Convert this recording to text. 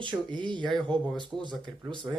І я його обов'язково закріплю своїм.